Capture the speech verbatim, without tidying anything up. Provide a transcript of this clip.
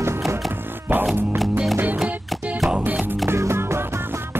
Bum. Bum.